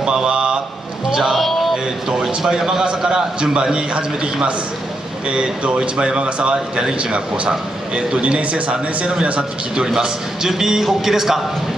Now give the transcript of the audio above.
んばんは。じゃあ、一番山笠から順番に始めていきます。一番山笠は板柳中学校さん、2年生、3年生の皆さんって聞いております。準備 OK ですか？